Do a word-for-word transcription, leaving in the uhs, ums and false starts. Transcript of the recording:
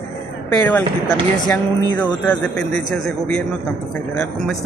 Pero al que también se han unido otras dependencias de gobierno, tanto federal como estatal.